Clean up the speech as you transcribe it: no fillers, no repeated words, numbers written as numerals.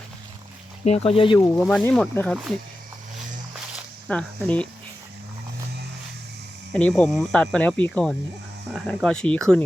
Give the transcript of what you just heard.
เนี่ยก็จะอยู่ประมาณนี้หมดนะครับนี่ อ่ะอันนี้ผมตัดไปแล้วปีก่อนแล้วก็ชี้ขึ้น